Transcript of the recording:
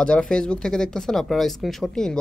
আর যারা ফেসবুক থেকে দেখতেছেন আপনারা স্ক্রিনশট নিয়ে।